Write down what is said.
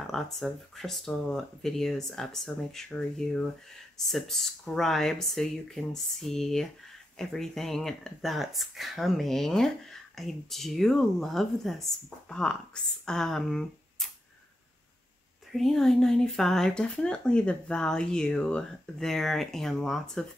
Lots of crystal videos up, so make sure you subscribe so you can see everything that's coming. I do love this box. $39.95, definitely the value there, and lots of